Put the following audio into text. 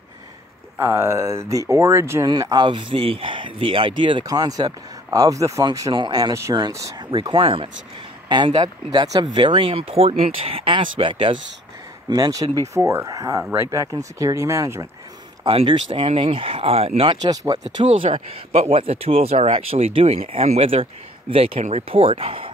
The origin of the idea, the concept of the functional and assurance requirements. And that's a very important aspect, as mentioned before, right back in security management. Understanding not just what the tools are, but what the tools are actually doing and whether they can report.